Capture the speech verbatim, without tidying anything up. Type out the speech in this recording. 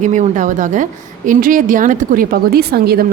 மகிமை உண்டாவதாக. இன்றைய தியானத்துக்குரிய பகுதி சங்கீதம்.